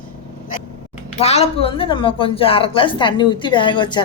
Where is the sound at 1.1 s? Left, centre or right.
Centre.